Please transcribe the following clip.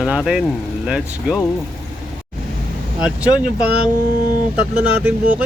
Natin, let's go. At yun, yung pang tatlo natin booking.